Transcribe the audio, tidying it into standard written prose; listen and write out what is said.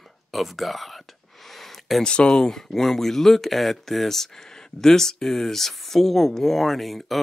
of God. And so when we look at this, this is forewarning.